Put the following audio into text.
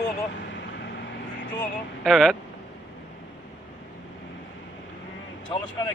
Oğlu, Gürcüoğlu, Evet. Çalışkan.